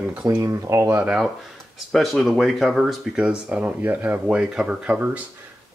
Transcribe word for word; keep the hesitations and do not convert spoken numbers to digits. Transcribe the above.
And clean all that out, especially the way covers, because I don't yet have way cover covers.